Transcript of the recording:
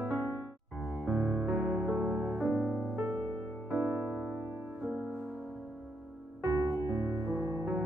(no speech)